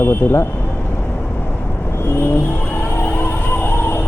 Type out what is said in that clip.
ಗೊತ್ತಿಲ್ಲ.